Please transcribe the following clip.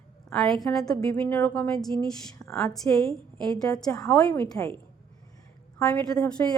আর এখানে তো বিভিন্ন রকমের জিনিস আছেই। এইটা হচ্ছে হাওয়াই মিঠাই। হাওয়াই মিঠাইতে সবসময়।